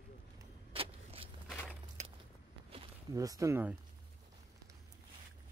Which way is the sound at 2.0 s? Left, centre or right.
Right.